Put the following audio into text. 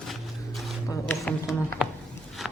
Oxum کنم.